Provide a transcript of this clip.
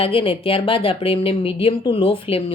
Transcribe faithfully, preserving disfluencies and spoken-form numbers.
લાગે ને ત્યારબાદ આપણે એમને મીડિયમ ટુ લો ફ્લેમની.